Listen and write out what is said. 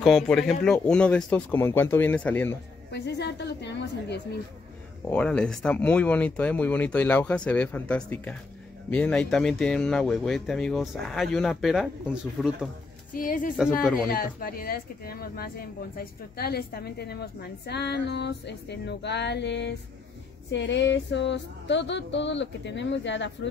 Como por ejemplo, uno de estos, ¿como en cuánto viene saliendo? Pues ese harto lo tenemos en 10,000. Órale, está muy bonito, muy bonito. Y la hoja se ve fantástica. Miren, ahí también tienen una huehuete, amigos. Ah, y una pera con su fruto. Sí, esa es una de las variedades que tenemos más en bonsáis frutales. También tenemos manzanos, nogales, cerezos, todo lo que tenemos de hada fruta.